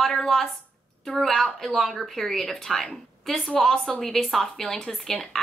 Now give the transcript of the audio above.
Water loss throughout a longer period of time. This will also leave a soft feeling to the skin.